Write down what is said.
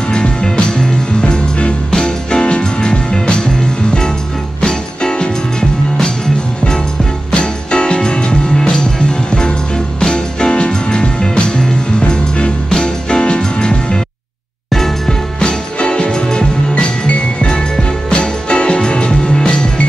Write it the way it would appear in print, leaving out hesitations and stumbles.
(no speech)